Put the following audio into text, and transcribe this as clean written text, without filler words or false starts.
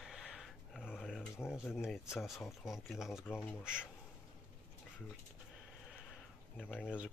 elhelyezni. Ez egy 469 grammos fürt. Ugye megnézzük.